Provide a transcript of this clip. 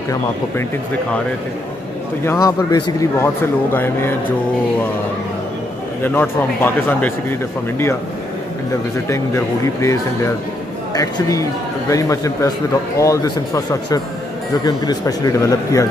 कि हम आपको पेंटिंग्स दिखा रहे थे, तो यहाँ पर बेसिकली बहुत से लोग आए हुए हैं जो they are not from Pakistan, basically they from India, and they are visiting their holy place and they are actually very much impressed with all this infrastructure जो कि उनके लिए स्पेशली डेवलप किया।